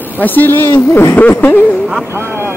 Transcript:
Василий!